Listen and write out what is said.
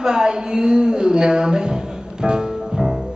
About you now, baby?